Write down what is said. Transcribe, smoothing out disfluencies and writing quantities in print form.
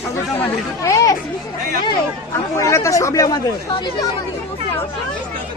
আপু, এরা তো সবই আমাদের।